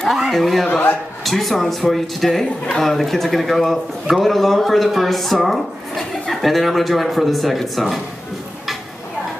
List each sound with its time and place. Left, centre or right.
0.2 s speech: centre
0.7 s a man's voice: left
1.2 s a man's voice: centre